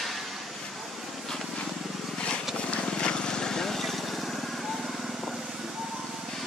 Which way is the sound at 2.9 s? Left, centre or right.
Left.